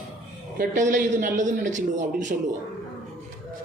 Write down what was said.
கெட்டதில் இது நல்லதுன்னு நினச்சிக்கிடுவோம் அப்படின்னு சொல்லுவோம்.